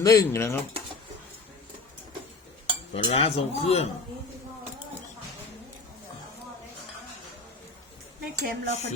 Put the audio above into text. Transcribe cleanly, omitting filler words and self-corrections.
นึ่งนะครับ ปลาร้าทรงเครื่อง ไม่เค็มเราพอ